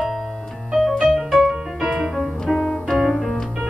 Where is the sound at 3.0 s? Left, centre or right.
Centre.